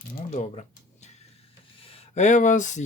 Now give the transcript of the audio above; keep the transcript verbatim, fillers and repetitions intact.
Ну, добре. Евас.